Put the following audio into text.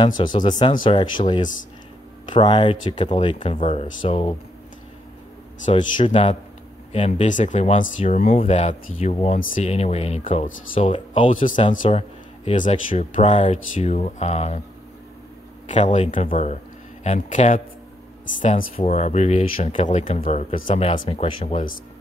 Sensor. So the sensor actually is prior to catalytic converter. So it should not, and basically once you remove that, you won't see anyway any codes. So O2 sensor is actually prior to catalytic converter, and CAT stands for abbreviation catalytic converter, because somebody asked me a question, what is